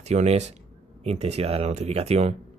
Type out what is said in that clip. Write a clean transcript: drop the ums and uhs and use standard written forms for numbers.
Acciones, intensidad de la notificación.